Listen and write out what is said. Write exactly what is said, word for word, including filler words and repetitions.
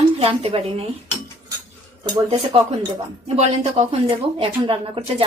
রাঁধতে পারি নাই, তো বলতেছে কখন দেবা, বলেন তো কখন দেবো, এখন রান্না করতে।